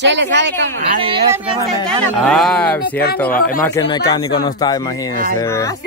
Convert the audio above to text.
Chele sabe cómo. Ah, cierto, es más que el mecánico no está, imagínese.